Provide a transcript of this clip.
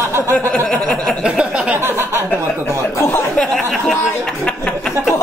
止まった止まった。怖い怖い。